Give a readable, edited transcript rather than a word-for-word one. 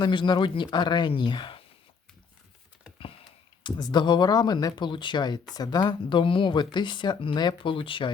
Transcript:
На міжнародній арені. З договорами не виходить, да? Домовитися не виходить.